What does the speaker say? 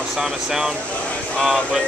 Simon Sound. But